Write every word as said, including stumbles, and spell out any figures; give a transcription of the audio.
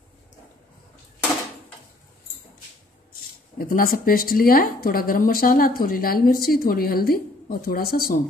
इतना सा पेस्ट लिया है, थोड़ा गरम मसाला, थोड़ी लाल मिर्ची, थोड़ी हल्दी और थोड़ा सा सौंफ।